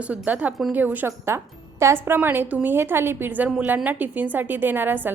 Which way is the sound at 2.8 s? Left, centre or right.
Right.